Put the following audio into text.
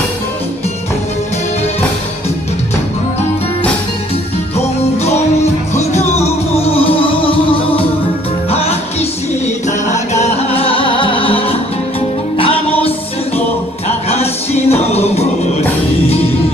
동동 구름은 바뀌시다가 다 못 쓰고 가신 어머니.